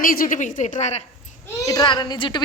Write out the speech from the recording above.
నీ జుట్టు పీకుతా, ఇటు రారా, ఇటు రారా, నీ జుట్టు.